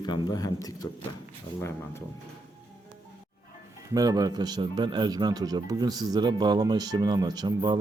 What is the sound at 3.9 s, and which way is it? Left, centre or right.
Speech, centre.